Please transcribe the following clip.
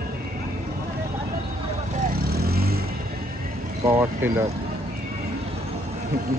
Power tiller.